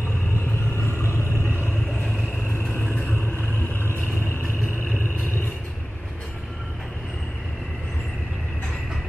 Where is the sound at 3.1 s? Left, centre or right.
Left.